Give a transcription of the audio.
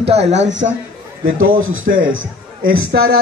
De lanza de todos ustedes. Estar